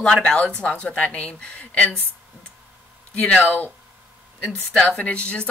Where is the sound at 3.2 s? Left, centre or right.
Left.